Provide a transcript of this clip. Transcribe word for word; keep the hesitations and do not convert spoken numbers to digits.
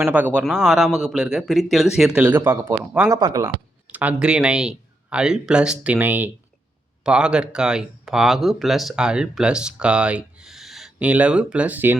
என்ன பார்க்க போகிறோம்னா, ஆறாம் வகுப்பில் இருக்க பிரித்தெழுது சேர்த்தெழுதுக பார்க்க போகிறோம். வாங்க பார்க்கலாம். அக்ரிணை அல் ப்ளஸ் திணை, பாகற்காய் பாகு ப்ளஸ் அல் ப்ளஸ் காய், நிலவு ப்ளஸ் என்.